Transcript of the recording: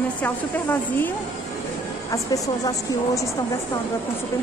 Comercial super vazio. As pessoas acho que hoje estão gastando com super.